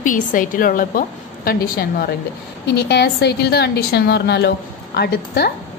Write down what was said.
P സൈറ്റിലുള്ളപ്പോൾ condition എന്ന് പറയുന്നത്. ഇനി എ സൈറ്റിലത്തെ കണ്ടീഷൻ എന്ന് പറഞ്ഞാലോ, അടുത്ത